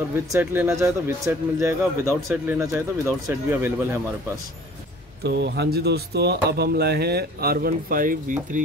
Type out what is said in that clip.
और with set लेना चाहे तो विद सेट मिल जाएगा, विदाउट सेट लेना चाहे तो विदाउट सेट भी अवेलेबल है हमारे पास। तो हाँ जी दोस्तों, अब हम लाए हैं R15 V3।